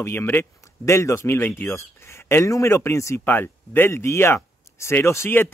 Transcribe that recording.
Noviembre del 2022. El número principal del día, 07.